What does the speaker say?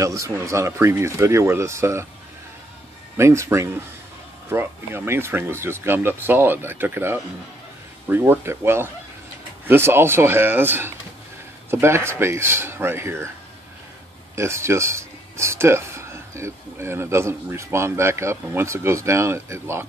Now, this one was on a previous video where this mainspring was just gummed up solid. I took it out and reworked it. Well, this also has the backspace right here. It's just stiff, and it doesn't respond back up, and once it goes down, it locks.